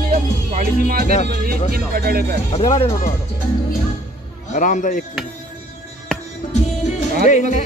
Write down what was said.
काली सी मार के इन पटड़े पे। हट जा थोड़ा आराम से एक।